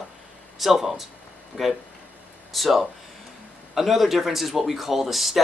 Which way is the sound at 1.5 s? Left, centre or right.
Right.